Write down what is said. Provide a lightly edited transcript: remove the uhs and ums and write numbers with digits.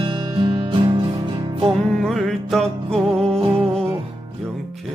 뽕을 닦고.